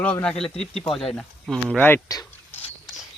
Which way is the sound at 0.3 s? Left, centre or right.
Centre.